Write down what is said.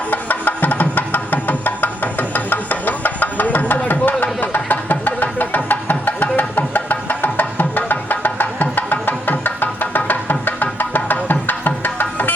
ముందు పట్టుకోవాలి, కడతారు. ముందు.